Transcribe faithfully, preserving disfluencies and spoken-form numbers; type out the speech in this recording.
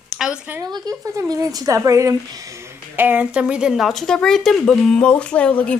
I was kind of looking for some reason to separate them and some reason not to separate them, but mostly I was looking.